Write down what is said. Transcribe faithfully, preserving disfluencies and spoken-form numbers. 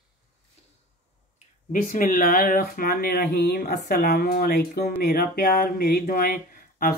बिस्मिल्लाहिर्रहमानिर्रहीम। अस्सलामुअलैकुम। मेरा प्यार, मेरी दुआएं आप।